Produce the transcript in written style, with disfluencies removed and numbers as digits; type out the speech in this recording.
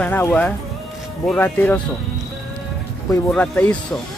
पहना हुआ है, बोल रहा है 1300, कोई बोल रहा है 2300।